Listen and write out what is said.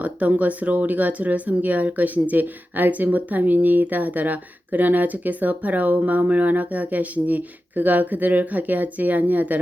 어떤 것으로 우리가 주를 섬겨야 할 것인지 알지 못함이니이다 하더라. 그러나 주께서 파라오 마음을 완악하게 하시니 그가 그들을 가게 하지 아니하더라.